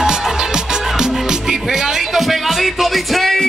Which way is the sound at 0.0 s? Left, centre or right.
Centre.